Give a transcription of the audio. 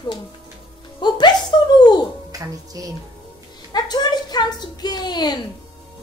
Wo bist du? Kann ich gehen? Natürlich kannst du gehen.